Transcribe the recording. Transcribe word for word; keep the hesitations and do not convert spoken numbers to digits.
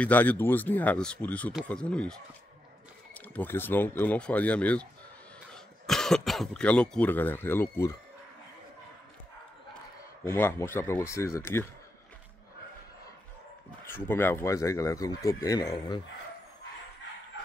Cuidar de duas ninhadas, por isso eu tô fazendo isso. Porque senão eu não faria mesmo. Porque é loucura, galera, é loucura. Vamos lá, mostrar pra vocês aqui. Desculpa minha voz aí, galera, que eu não tô bem não, né?